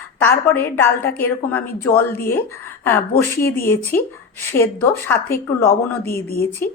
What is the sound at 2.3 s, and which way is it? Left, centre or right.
Speech, centre.